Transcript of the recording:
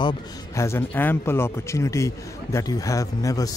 Has an ample opportunity that you have never.